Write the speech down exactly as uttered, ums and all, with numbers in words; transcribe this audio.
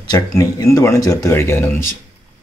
ചട്നി എന്ത് വേണം ചേർത്ത് കഴിക്കാം അതിനൊന്നിച്ച്.